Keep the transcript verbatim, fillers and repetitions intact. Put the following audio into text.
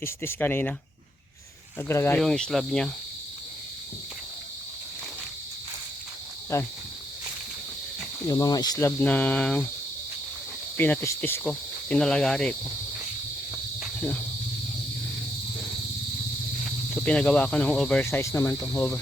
Tistis kanina. Nagraga yung slab niya. Ay. Yung mga slab na pinatistis ko, pinalagari ko. Ano. So pinagawa ko ng oversize naman tong over.